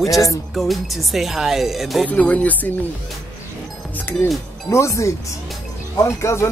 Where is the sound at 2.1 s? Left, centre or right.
Left.